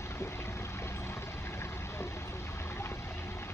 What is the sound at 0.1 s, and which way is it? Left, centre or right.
Vehicle, left.